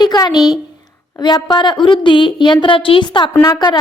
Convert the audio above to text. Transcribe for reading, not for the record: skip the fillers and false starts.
ठिकाणी व्यापार वृद्धी यंत्राची स्थापना करा.